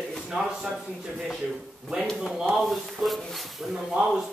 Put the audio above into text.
It's not a substantive issue. When the law was put.